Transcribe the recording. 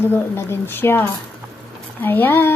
Luto na din siya. Ayan.